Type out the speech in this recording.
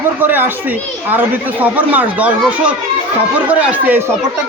সফর করে আসছি, আরবিতে সফর মাস, 10 বছর সফর করে আসছি। এই সফরটা।